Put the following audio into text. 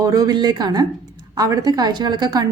ഓറോവില്ലേക്കാണ്. അവിടുത്തെ കാഴ്ചകളൊക്കെ.